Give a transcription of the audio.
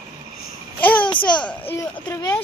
Eu sou outra vez.